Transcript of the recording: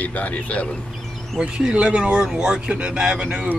97. Was she living over in Washington Avenue?